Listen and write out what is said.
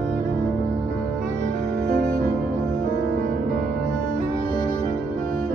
(no speech)